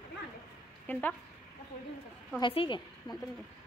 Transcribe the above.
କେନ୍ତା? ଓ, ହେସି କେ? ମୁଇଁ ତ ନି।